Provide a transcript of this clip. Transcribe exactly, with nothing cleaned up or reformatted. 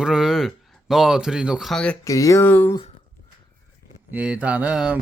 물을 넣어 드리도록 하겠게요. 일단은.